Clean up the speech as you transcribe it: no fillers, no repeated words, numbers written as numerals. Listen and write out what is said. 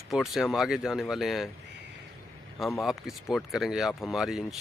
Support से हम आगे जाने वाले हैं। हम आपकी सपोर्ट करेंगे, आप हमारी।